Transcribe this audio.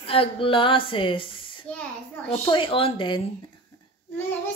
Glasses. Yeah, it's not. Well, put it on then. Let me.